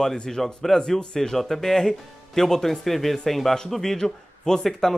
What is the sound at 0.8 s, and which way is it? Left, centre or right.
Speech, centre.